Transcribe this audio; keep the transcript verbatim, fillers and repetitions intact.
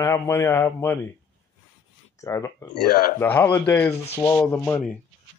I have money, I have money. I don't, Yeah. The holidays swallow the money.